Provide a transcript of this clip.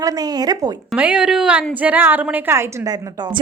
ഞങ്ങൾ നേരെ പോയി. സമയം ഒരു 5:30 6 മണിയൊക്കെ ആയിട്ടുണ്ടായിരുന്നു കേട്ടോ.